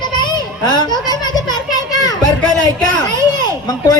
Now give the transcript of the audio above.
बाई, हा? तो काय माझा परका आहे का? परका नाही का? नाही. मग कोण?